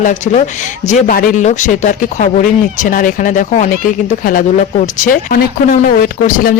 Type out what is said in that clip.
লাগছিল। যে বাড়ির লোক সে তো আর কি খবরই নিচ্ছে না। আর এখানে দেখো অনেকেই কিন্তু খেলাধুলা করছে। অনেকক্ষণ আমরা ওয়েট করছিলাম।